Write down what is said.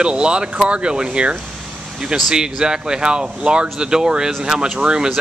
A lot of cargo in here. You can see exactly how large the door is and how much room is